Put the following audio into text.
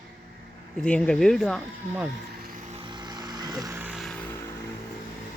இது எங்கள் வீடு தான், சும்மா.